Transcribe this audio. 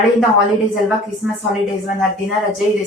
ನಾಳೆಯಿಂದ ಹಾಲಿಡೇಸ್ ಅಲ್ವಾ, Christmas holidays, ಒಂದ್ 10 ದಿನ ರಜೆ ಇದೆ.